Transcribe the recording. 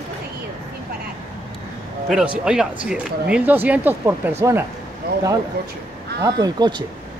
Seguidos, sin parar. Pero sí, oiga, sí, 1200 por persona. No, por coche. Ah, por el coche.